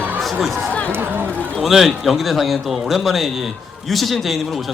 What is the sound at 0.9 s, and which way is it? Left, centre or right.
Speech, right.